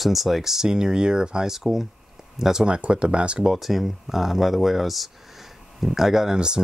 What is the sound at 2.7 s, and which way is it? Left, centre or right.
Speech, right.